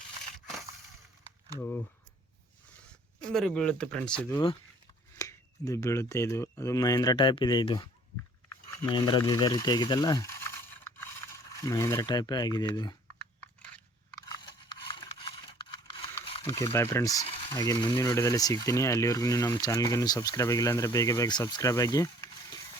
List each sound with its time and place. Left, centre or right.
3.2 s speech: centre
11.5 s speech: centre
13.4 s a sound: centre